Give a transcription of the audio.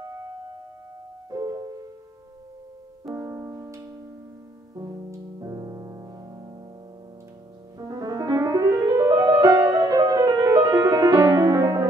(no speech)